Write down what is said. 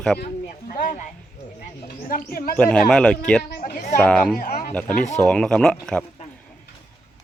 ครับ เพิ่นให้มาแล้ว 7 3 แล้วก็มี 2 เนาะครับเนาะครับ